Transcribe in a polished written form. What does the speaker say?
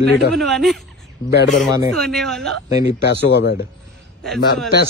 Bed बनवाने। Bed बनवाने। सोने वाला। नहीं नहीं, पैसों का बेड। पैसों।